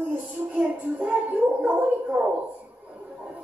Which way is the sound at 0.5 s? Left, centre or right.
Right.